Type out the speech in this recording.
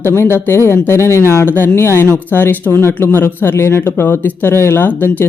అర్థమైంది అత్తయ్య, ఎంతైనా నేను ఆడదాన్ని, ఆయన ఒకసారి ఇష్టం ఉన్నట్లు మరొకసారి లేనట్లు ప్రవర్తిస్తారో ఎలా అర్థం.